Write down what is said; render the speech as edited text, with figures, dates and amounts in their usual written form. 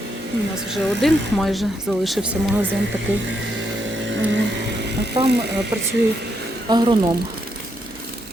У нас вже один майже залишився магазин такий. А там працює агроном.